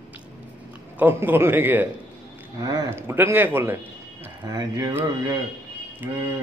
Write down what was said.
कौन खोलने गए? हाँ। बुड्ढन गए खोलने? हाँ, जरूर।